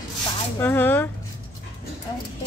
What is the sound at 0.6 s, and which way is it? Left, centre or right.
Speech, centre.